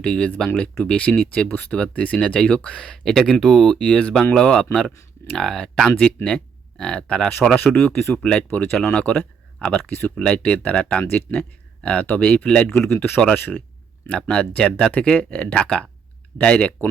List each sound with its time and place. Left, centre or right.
0.0 s speech: left
7.4 s speech: left
8.4 s speech: left
9.0 s speech: left
9.8 s speech: left
10.2 s speech: left
12.5 s speech: centre
12.8 s speech: left